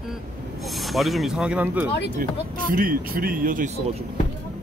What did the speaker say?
말이 좀 이상하긴 한데 말이 좀 그렇다. 줄이 이어져 있어가지고.